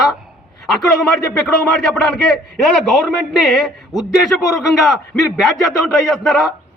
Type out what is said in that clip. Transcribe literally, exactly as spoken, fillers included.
అక్కడ ఒక మాట చెప్పి ఇక్కడ ఒక మాట చెప్పడానికి, లేదా గవర్నమెంట్ని ఉద్దేశపూర్వకంగా మీరు బ్యాట్ చేద్దామని ట్రై చేస్తున్నారా?